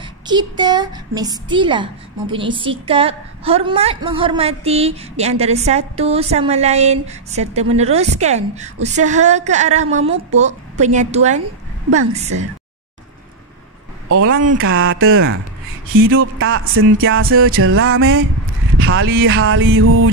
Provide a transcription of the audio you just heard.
Kita mestilah mempunyai sikap hormat menghormati di antara satu sama lain serta meneruskan usaha ke arah memupuk penyatuan bangsa. Orang kata hidup tak sentiasa celah meh. Hari-hari hujan.